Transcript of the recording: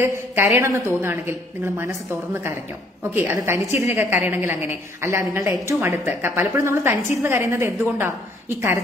കരയണമെന്ന് തോന്നുകയാണെങ്കിൽ നിങ്ങൾ മനസ്സ് തുറന്ന് കരഞ്ഞോ. ഓക്കെ, അത് തനിച്ചിരുന്ന് കരയണമെങ്കിൽ അങ്ങനെ അല്ല, നിങ്ങളുടെ ഏറ്റവും അടുത്ത്. പലപ്പോഴും നമ്മൾ തനിച്ചിരുന്ന് കരയുന്നത് എന്തുകൊണ്ടാ? ഈ